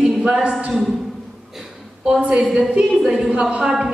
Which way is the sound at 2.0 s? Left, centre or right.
Right.